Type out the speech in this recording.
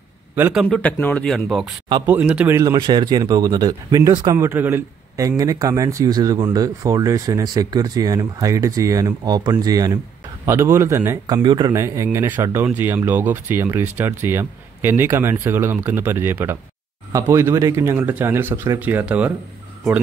Welcome to Technology Unbox. അപ്പോൾ ഇന്നത്തെ വീഡിയോയിൽ നമ്മൾ ഷെയർ ചെയ്യാൻ പോകുന്നത് വിൻഡോസ് കമ്പ്യൂട്ടറുകളിൽ എങ്ങനെ കമാൻഡ്സ് യൂസ് ചെയ്തുകൊണ്ട് ഫോൾഡേഴ്സിനെ സെക്യൂർ ചെയ്യാനും ഹൈഡ് ചെയ്യാനും ഓപ്പൺ ചെയ്യാനും, അതുപോലെ തന്നെ കമ്പ്യൂട്ടറിനെ എങ്ങനെ ഷട്ട് ഡൗൺ ചെയ്യാം, ലോഗ് ഓഫ് ചെയ്യാം, റീസ്റ്റാർട്ട് ചെയ്യാം എന്നീ കമാൻഡ്സുകൾ നമുക്കിന്ന് പരിചയപ്പെടാം. അപ്പോൾ ഇതുവരേക്കും ഞങ്ങളുടെ ചാനൽ സബ്സ്ക്രൈബ് ചെയ്യാത്തവർ ഉടനെ